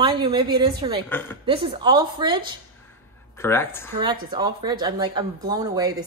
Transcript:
Mind you, maybe it is for me. This is all fridge. Correct. Correct. It's all fridge. I'm blown away.